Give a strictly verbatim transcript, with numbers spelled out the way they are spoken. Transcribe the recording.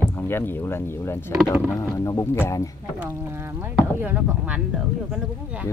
Em không dám dịu lên, dịu lên sợ tôm nó nó bún ra nha. Nó còn mới đổ vô nó còn mạnh, đổ vô cái nó bún ra.